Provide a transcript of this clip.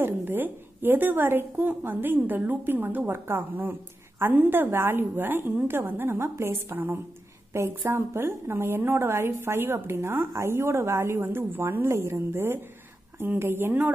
இருந்து எது வரைக்கும் வந்து இந்த லூப்பிங் வந்து ஒர்க் ஆகணும் அந்த வேல்யூவை இங்கே வந்து நம்ம பிளேஸ் பண்ணணும். இப்போ எக்ஸாம்பிள் நம்ம என்னோட வேல்யூ 5 அப்படின்னா ஐயோட வேல்யூ வந்து 1ல இருந்து இங்கே என்னோட